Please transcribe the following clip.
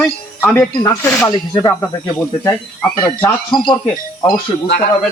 আমি একটি নার্সারি মালিক হিসেবে আপনাদেরকে বলতে চাই, আপনারা জাত সম্পর্কে অবশ্যই বুঝতে পারবেন।